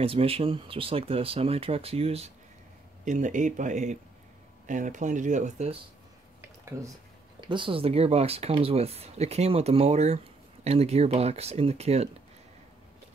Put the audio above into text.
Transmission, just like the semi-trucks use in the 8x8. And I plan to do that with this, because this is the gearbox it comes with. It came with the motor and the gearbox in the kit.